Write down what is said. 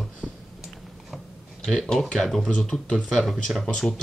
E ok, abbiamo preso tutto il ferro che c'era qua sotto.